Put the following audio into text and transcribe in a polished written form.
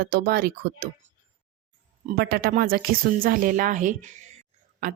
तो बारीक होतो. बटाटा माझा खिसून झालेला आहे.